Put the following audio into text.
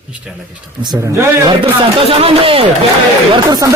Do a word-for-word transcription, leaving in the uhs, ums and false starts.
ಇಷ್ಟ ಹೇಳಕ್ಕೆ ಇಷ್ಟ. ಸರಿ, ವರ್ತೂರ್ ಸಂತೋಷ. ವರ್ತೂರ್ ಸಂತೋಷ.